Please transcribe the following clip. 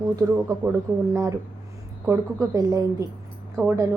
కూతురు, ఒక కొడుకు ఉన్నారు. కొడుకుకు పెళ్ళయింది. కోడలు.